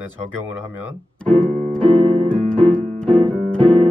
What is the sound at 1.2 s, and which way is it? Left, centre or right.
Music, centre.